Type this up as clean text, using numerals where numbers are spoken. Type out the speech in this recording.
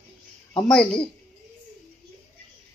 ಅಮ್ಮ ಎಲ್ಲಿ?